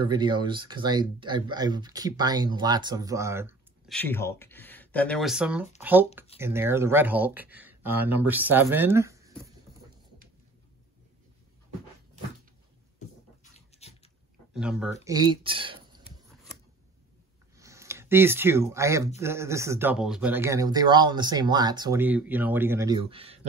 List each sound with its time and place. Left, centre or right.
0.0 s speech: centre
13.4 s dog: centre
14.5 s speech: centre
17.6 s speech: centre